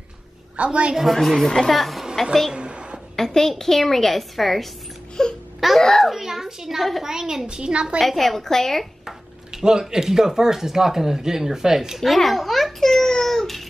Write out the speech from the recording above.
I'm going first. I think Cameron goes first. No, she's too young. She's not playing, and she's not playing. Okay, well, Claire. Look, if you go first, it's not going to get in your face. Yeah. I don't want to.